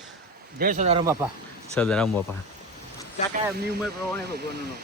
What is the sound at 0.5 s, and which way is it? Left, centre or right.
Speech, right.